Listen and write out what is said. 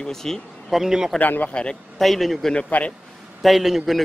Aussi, comme ni ma ko daan waxee rek, tey la ñu gën a pare, tey la ñu gën a.